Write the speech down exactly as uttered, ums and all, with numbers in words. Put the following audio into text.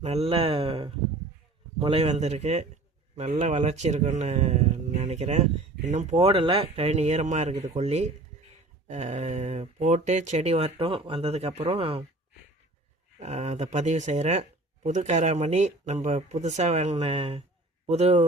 நல்ல முளை வந்திருக்கு. நல்ல வளர்ச்சி இருக்குன்னு நினைக்கிறேன். இன்னும் போடலை, கழனி ஈரமாக இருக்குது. கொல்லி போட்டு செடி வரட்டும். வந்ததுக்கப்புறம் அதை பதிவு செய்கிறேன். புது காராமணி நம்ம புதுசாக வாங்கின புது.